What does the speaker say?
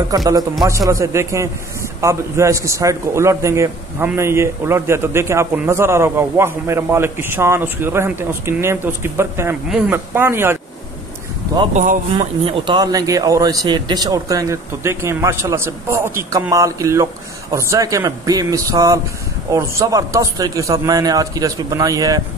बरकत डाले। तो माशाल्लाह से देखें, अब जो है इसकी साइड को उलट देंगे। हमने ये उलट दिया तो देखें आपको नज़र आ रहा होगा, वाह मेरे मालिक की शान, उसकी रहमतें, उसकी नेमतें, उसकी बरकतें, मुंह में पानी आ। तो अब हम इन्हें उतार लेंगे और इसे डिश आउट करेंगे। तो देखें माशाल्लाह से बहुत ही कमाल की लुक और जायके में बेमिसाल और ज़बरदस्त तरीके के साथ मैंने आज की रेसिपी बनाई है।